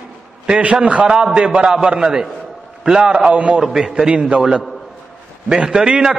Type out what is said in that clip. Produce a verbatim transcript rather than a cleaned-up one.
ټیشن خراب دی، برابر نه دی. پلار او مور بهترین دولت، بهترین.